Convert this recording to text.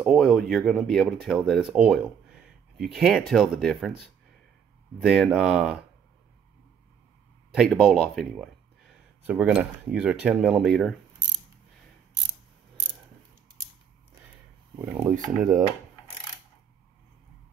Oil, you're going to be able to tell that it's oil. If you can't tell the difference, then take the bowl off anyway. So we're going to use our 10 millimeter. We're going to loosen it up.